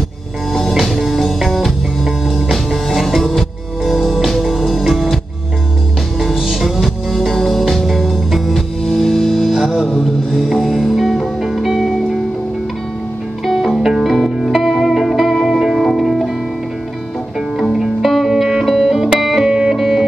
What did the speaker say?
To show me how to be.